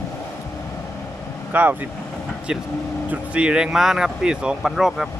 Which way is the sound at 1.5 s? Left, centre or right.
Right.